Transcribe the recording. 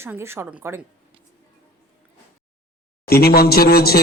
সঙ্গে স্মরণ করেন। তিনি মঞ্চে রয়েছে।